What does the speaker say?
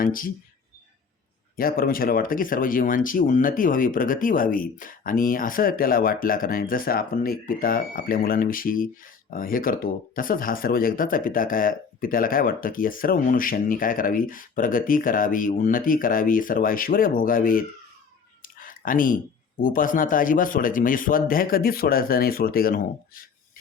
जीवांची, या परमेश्वराला वाटतं की सर्व जीवांची उन्नती व्हावी, प्रगती व्हावी. आणि असं त्याला वाटला का नाही, जसं आपण एक पिता आपल्या मुलांविषयी हे करतो, तसंच हा सर्व जगताचा पिता काय, पित्याला काय वाटतं की या सर्व मनुष्यांनी काय करावी? प्रगती करावी, उन्नती करावी, सर्व ऐश्वर भोगावेत आणि उपासना तर अजिबात सोडायची, म्हणजे स्वाध्याय कधीच सोडायचा नाही श्रोतेगण हो.